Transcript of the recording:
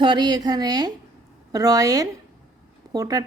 Sorry, এখানে রয়ের ফোঁটা।